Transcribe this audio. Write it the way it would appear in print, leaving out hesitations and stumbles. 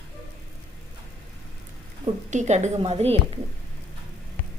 குட்டி கடுகு மாதிரி இருக்குது.